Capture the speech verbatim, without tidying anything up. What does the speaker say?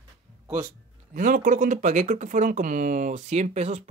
Cost... No me acuerdo cuánto pagué, creo que fueron como cien pesos.